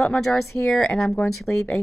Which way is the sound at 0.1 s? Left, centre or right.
Centre.